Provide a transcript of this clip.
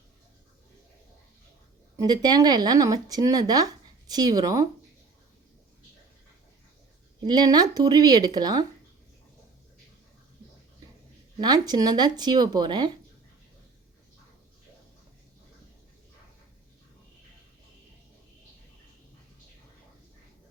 இந்த தேங்காயெல்லாம் நம்ம சின்னதாக சீவுறோம், இல்லைன்னா துருவி எடுக்கலாம். நான் சின்னதாக சீவ போகிறேன்.